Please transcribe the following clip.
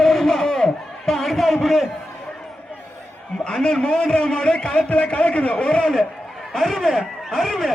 அடுத்த ஆள் புடு. அண்ணன் மோகன் ராமோட களத்துல கலக்குது ஒரு ஆளு. அருமை அருமை.